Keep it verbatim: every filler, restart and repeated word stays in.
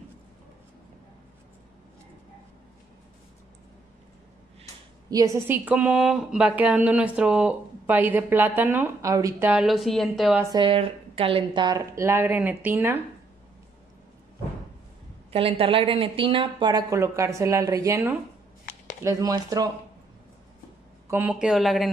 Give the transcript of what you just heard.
Y es así como va quedando nuestro pay de plátano. Ahorita lo siguiente va a ser calentar la grenetina. Calentar la grenetina para colocársela al relleno. Les muestro cómo quedó la grenetina.